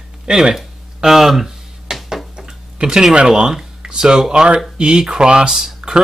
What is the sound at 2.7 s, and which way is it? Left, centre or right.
Speech, centre.